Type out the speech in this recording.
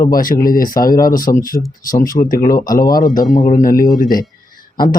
ಭಾಷೆಗಳಿದೆ, ಸಾವಿರಾರು ಸಂಸ್ಕೃತಿಗಳು, ಹಲವಾರು ಧರ್ಮಗಳು ನೆಲೆಯೂರಿದೆ. ಅಂತಹ.